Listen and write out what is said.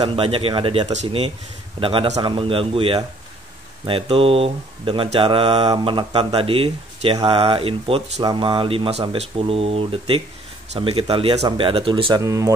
Banyak yang ada di atas ini kadang-kadang sangat mengganggu ya. Nah, itu dengan cara menekan tadi CH input selama 5-10 detik sampai kita lihat sampai ada tulisan.